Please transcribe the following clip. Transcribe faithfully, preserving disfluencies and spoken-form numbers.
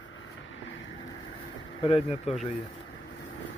Передня теж є.